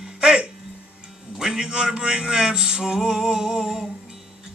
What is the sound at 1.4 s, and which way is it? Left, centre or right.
A man's voice, centre.